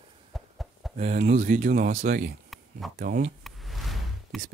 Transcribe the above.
nos vídeos nossos aí. Então,